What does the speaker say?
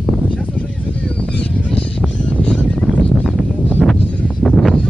Сейчас уже не заберешь.